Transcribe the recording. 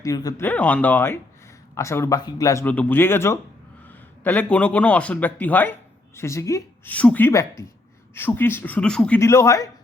ক্ষেত্রে ওয়ান দেওয়া হয়। আশা করি বাকি ক্লাসগুলো তো বুঝে গেছো। তাহলে কোনো কোনো অসৎ ব্যক্তি হয় শেষে কি সুখী ব্যক্তি। সুখী, শুধু সুখী দিলেও হয়।